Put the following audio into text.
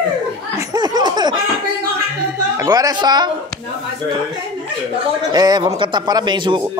Agora é só. É, vamos cantar parabéns.